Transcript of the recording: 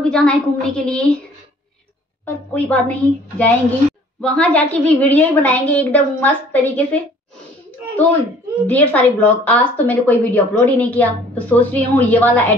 भी जाना है घूमने के लिए, पर कोई बात नहीं, जाएंगे, वहां जाके भी वीडियो ही बनाएंगे एकदम मस्त तरीके से। तो ढेर सारे ब्लॉग, आज तो मैंने कोई वीडियो अपलोड ही नहीं किया, तो सोच रही हूँ ये वाला।